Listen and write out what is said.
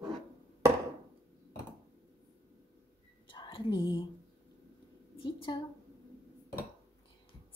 Charlie, Ciccio.